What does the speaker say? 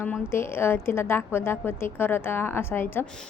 मग ते तिला दाखवत दाखवत ते करत असायचं.